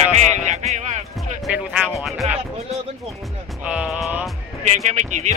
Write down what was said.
อยากให้ว่าช่วย เป็นอุทาหรณ์นะครับ อ๋อ เพียงแค่ไม่กี่วิ